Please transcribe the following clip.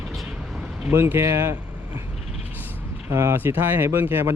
เบิ่งแค่ สิถ่ายให้เบิ่งแค่บรร